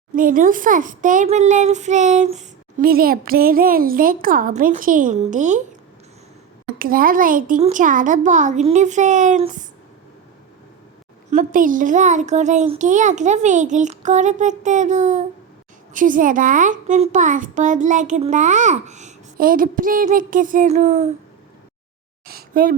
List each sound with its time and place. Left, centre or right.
0.2 s a child's voice: right
6.7 s a child's voice: right
11.3 s a child's voice: right
22.3 s a sound: right